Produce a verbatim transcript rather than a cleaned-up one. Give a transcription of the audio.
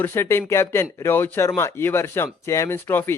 പുരുഷ team captain Rohit Sharma ഈ വർഷം ചാമ്പ്യൻസ് ട്രോഫി.